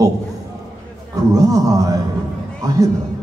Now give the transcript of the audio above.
Of Crime. Ahela.